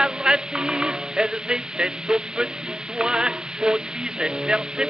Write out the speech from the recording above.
Paradis, elles étaient aux petits soins, conduisaient vers ses